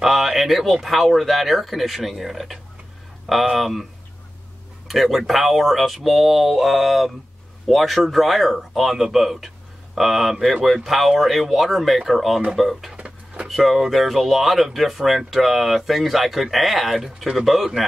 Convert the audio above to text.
And it will power that air conditioning unit. It would power a small washer dryer on the boat. It would power a watermaker on the boat. So there's a lot of different things I could add to the boat now.